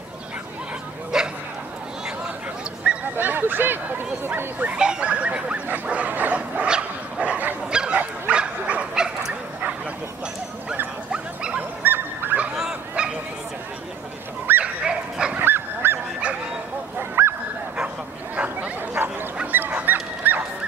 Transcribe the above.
Ah bah merde. Couché. Quand il faut sauter, il saute pas. Quand il faut pas sauter, il saute pas.